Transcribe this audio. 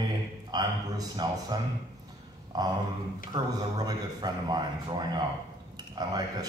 I'm Bruce Nelson. Kurt was a really good friend of mine growing up. I'd like to